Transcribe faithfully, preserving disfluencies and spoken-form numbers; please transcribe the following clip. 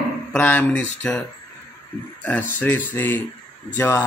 Prime Minister uh, Sri Sri Jawahar.